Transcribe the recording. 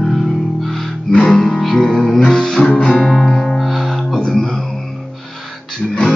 Making a fool of the moon.